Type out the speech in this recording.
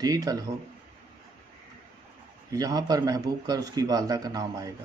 दीत अल-हुब, यहाँ पर महबूब का उसकी वालदा का नाम आएगा।